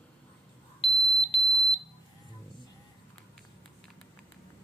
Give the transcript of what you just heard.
(no speech)